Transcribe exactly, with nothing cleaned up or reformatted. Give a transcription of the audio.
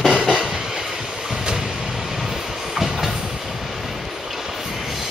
(no speech)